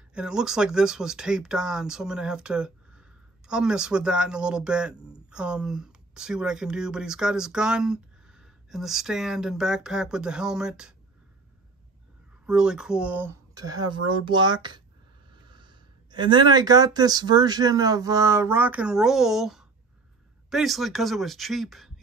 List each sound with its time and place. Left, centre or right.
0.1 s speech: centre
12.4 s speech: centre